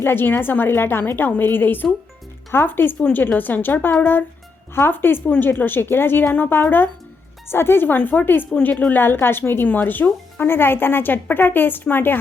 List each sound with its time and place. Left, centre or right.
0.0 s a woman's voice: left